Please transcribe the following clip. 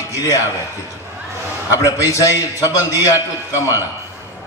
ઘીરે આવે કીધું. આપણે પૈસા એ સંબંધ એ આટલું જ કમાણા.